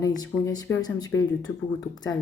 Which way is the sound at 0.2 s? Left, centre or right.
Centre.